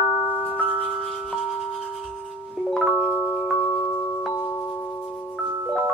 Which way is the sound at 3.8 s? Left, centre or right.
Left.